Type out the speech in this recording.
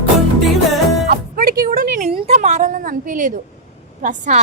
అప్పటికి కూడా నేను ఇంత మారాలని అనిపించలేదు. ప్రసాద్.